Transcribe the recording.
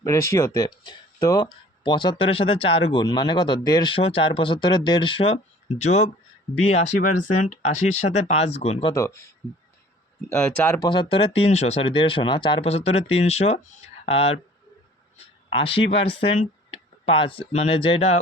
রেশিওতে। তো 75-এর সাথে 4 গুণ মানে কত? 150, 4 75-এ 150 যোগ বি 80%, 80-র সাথে 5 গুণ কত? 4 75-এ 300, সরি 150 না, 4 75-এ 300। আর 80% 5 মানে যেটা।